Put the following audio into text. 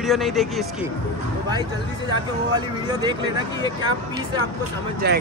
Video नहीं देखी इसकी तो भाई जल्दी से जाके वो वाली वीडियो देख लेना कि ये क्या पीस है, आपको समझ जाएगा।